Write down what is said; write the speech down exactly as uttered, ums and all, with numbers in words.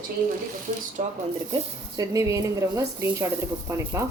Chain வந்து இப்போ full stock வந்திருக்கு. ஸோ இதுவுமே வேணுங்கிறவங்க ஸ்க்ரீன்ஷாட் எடுத்து புக் பண்ணிக்கலாம்.